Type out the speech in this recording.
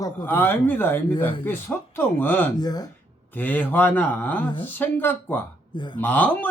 같고. 아닙니다, 아닙니다. 예, 그 소통은 예. 대화나 예. 생각과 예. 마음을.